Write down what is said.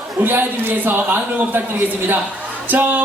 우리 아이들 위해서 많은 응원 부탁드리겠습니다. 자.